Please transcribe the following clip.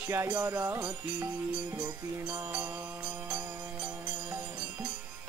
Rati Gopinath.